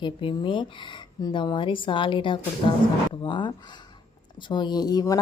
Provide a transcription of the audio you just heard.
எப்பயுமே இந்த மாதிரி சாலிடாக கொடுத்தா சாப்பிடுவான். ஸோ இவனை.